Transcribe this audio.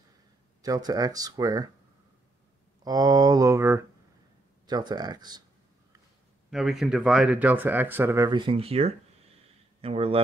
delta x square all over delta x. Now we can divide a delta x out of everything here, and we're left